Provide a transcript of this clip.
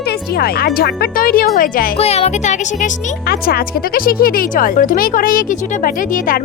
Tasty হয় আর ঝটপট তৈরিও হয়ে যায়। কই, আমাকে তো আগে শেখাসনি। আচ্ছা, আজকে তোকে শিখিয়ে দেই, চল। প্রথমেই কড়াইয়ে কিছুটা বাটার দিয়ে তার